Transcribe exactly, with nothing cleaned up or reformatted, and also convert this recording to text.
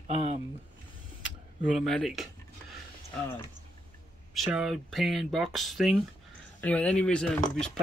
Um, Rollomatic uh, shower pan box thing. Anyway, the only reason I'm